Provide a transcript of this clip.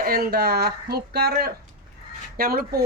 എന്താ മുക്കാറ് നമ്മൾ.